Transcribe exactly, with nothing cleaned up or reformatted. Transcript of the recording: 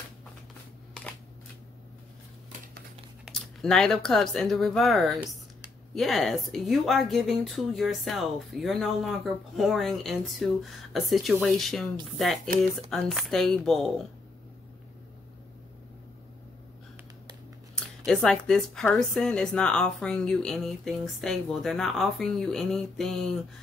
Knight of Cups in the reverse. Yes, you are giving to yourself. You're no longer pouring into a situation that is unstable. It's like this person is not offering you anything stable. They're not offering you anything.